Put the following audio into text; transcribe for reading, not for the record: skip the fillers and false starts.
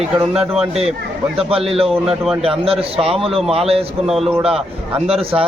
ఇక్కడ ఉన్నటువంటి బొంతపల్లిలో ఉన్నటువంటి అందరు స్వాములు మాల వేసుకున్న వాళ్ళు కూడా అందరూ.